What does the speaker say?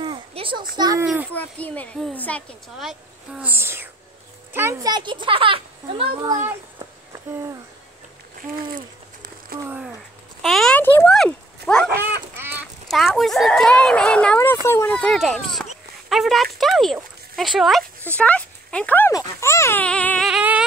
This will stop you for a few minutes. Seconds, alright? 10 seconds. Immobilize. 2, 3, 4. And he won! Well, that was the game, and now we're going to play one of their games. I forgot to tell you. Make sure to like, subscribe, and comment.